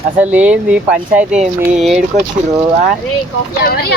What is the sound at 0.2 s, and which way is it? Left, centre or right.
Speech, centre.